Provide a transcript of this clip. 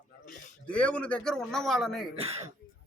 దేవుని దగ్గర ఉన్న వాళ్ళని.